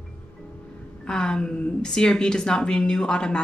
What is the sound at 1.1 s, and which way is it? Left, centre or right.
A woman's voice, left.